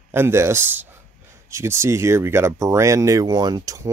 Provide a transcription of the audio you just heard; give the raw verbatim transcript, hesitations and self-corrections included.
And this, as you can see here, we got a brand new one,